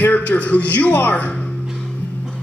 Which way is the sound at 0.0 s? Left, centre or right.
Left.